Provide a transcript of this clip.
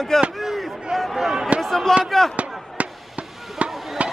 Give us some Blanca.